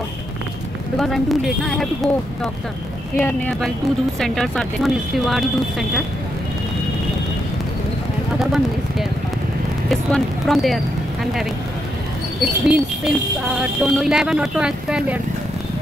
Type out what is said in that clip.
Because I'm too late now. I have to go doctor. Here nearby two doodh centers are there. One is Tiwari Doodh Center and other one is there. This one from there I'm having. It's been since don't know 11 or 12 years.